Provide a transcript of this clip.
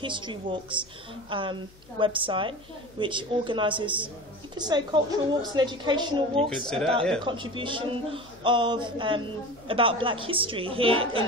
History Walks website, which organises, you could say, cultural walks and educational walks about the contribution of about Black history here in